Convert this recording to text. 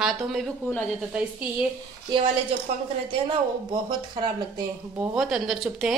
हाथों में भी खून आ जाता था। इसके ये वाले जो पंख रहते हैं ना, वो बहुत ख़राब लगते हैं, बहुत अंदर चुभते हैं।